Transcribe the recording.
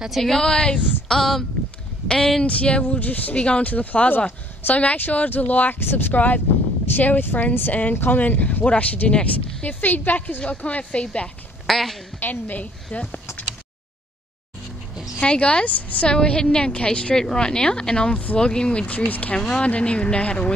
That's hey guys. And yeah, we'll just be going to the plaza. So make sure to like, subscribe, share with friends, and comment what I should do next. Yeah, feedback as well. Comment feedback. Okay. And me. Yeah. Hey guys, so we're heading down K Street right now, and I'm vlogging with Drew's camera. I don't even know how to work.